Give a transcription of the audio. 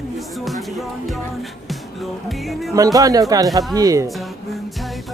มันก็อันเดียวกันครับพี่